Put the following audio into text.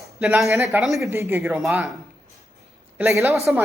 இல்லை நாங்கள் என்ன கடனுக்கு டீ கேட்குறோமா? இல்லை இலவசமாக?